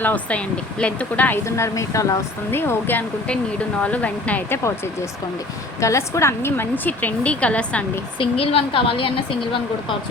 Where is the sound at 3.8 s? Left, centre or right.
Left.